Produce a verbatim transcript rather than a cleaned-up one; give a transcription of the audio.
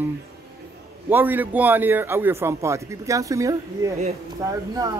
What really go on here away from party? People can swim here? Yeah. Yeah. So now.